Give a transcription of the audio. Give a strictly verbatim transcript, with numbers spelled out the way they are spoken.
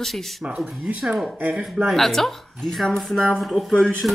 Precies. Maar ook hier zijn we al erg blij mee. Nou, toch? Die gaan we vanavond oppeuzelen.